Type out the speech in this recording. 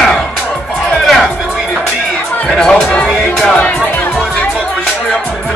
And I hope that we ain't done. From the ones that fuck for shrimp.